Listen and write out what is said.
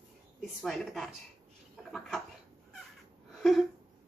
This way, look at that. Look at my cup.